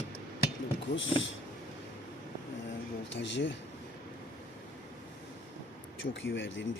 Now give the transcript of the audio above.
9 voltajı çok iyi verdiğini.